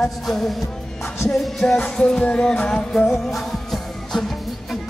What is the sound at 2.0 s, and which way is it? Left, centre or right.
Music, centre.